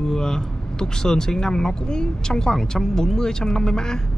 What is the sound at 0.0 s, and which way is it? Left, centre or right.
Speech, centre.